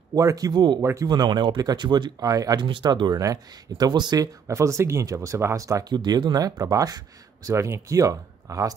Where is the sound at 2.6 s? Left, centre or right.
Right.